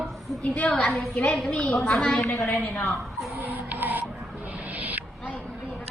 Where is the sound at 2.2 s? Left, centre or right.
Left.